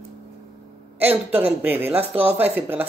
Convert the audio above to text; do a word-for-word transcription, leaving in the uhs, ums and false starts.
È un tutorial breve, la strofa è sempre la